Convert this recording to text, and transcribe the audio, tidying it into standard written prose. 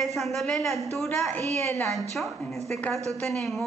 Ingresándole la altura y el ancho. En este caso tenemos